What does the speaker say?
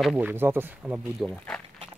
Работе. Завтра она будет дома.